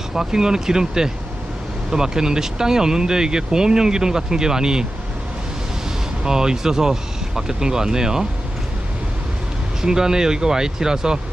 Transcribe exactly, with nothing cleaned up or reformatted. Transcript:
막힌 거는 기름때 또 막혔는데 식당이 없는데 이게 공업용 기름 같은 게 많이 어, 있어서 막혔던 것 같네요. 중간에 여기가 와이티라서.